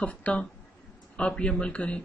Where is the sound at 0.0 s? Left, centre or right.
Left.